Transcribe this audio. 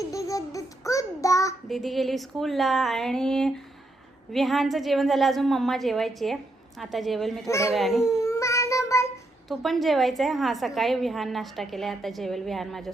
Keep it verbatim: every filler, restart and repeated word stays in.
दीदी गेली स्कूलला आणि विहानचं जेवण झालं. अजून मम्मा जेवायची आहे. आता जेवेल मी थोड्या वेळाने. तू पण जेवायचं आहे. हां, सकाळी विहान नाश्ता केलाय, आता जेवेल विहान माझ्या.